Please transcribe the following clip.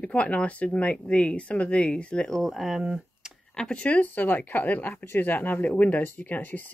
It'd be quite nice to make these, some of these little apertures, so like cut little apertures out and have little windows so you can actually